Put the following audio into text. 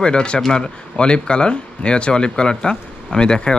এটা হচ্ছে আপনার অলিভ কালার, এই হচ্ছে অলিভ কালারটা আমি দেখাই।